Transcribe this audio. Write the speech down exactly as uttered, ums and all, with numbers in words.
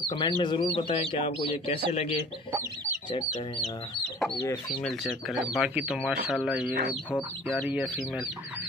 Comment में ज़रूर बताएं कि आपको ये कैसे लगे। चेक करें यार, ये फ़ीमेल चेक करें। बाकी तो माशाल्लाह ये बहुत प्यारी है फ़ीमेल।